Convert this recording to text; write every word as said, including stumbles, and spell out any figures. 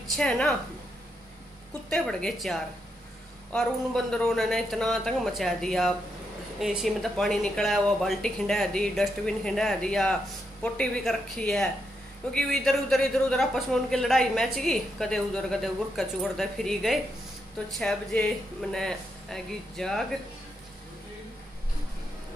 पीछे है ना कुत्ते पड़ गए चार, और उन बंदरों ने ना इतना आतंक मचा दिया। एसी में तो पानी निकला, वो बाल्टी खिंडा दी, डस्टबिन खिंडा दिया, पोटी भी कर रखी है, क्योंकि इधर उधर इधर उधर आपस में उनकी लड़ाई मैच गई, कदे उधर कदे उधर कचू करते फिरी गए। तो छह बजे मैंने आगी जाग।